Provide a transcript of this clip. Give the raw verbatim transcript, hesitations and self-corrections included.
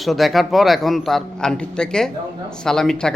দেখার পর এখন তার আন্টির থেকে সালামির টাকা।